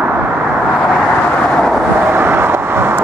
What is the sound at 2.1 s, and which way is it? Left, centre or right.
Vehicle, right.